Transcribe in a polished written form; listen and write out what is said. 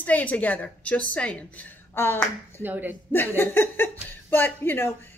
Stay together. Just saying. Noted. Noted. But, you know,